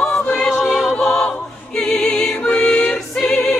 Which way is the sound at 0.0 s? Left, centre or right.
Centre.